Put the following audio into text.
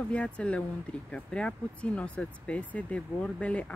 O viață lăuntrică, prea puțin o să-ți pese de vorbele.